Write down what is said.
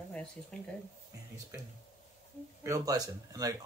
He's been good. Man, he's been a real blessing. And like.